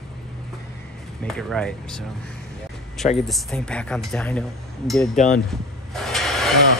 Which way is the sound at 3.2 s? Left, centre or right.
Centre.